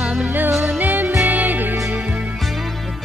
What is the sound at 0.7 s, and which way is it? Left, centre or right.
Music, right.